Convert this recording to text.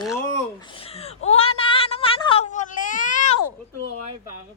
อ้ อ้วนนะน้ำมันหกหมดแล้ว ตัวไว้ฝาก